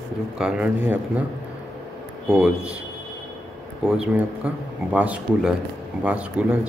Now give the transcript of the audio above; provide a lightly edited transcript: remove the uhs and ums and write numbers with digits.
जो कारण है अपना कोज में आपका वास्कुलर।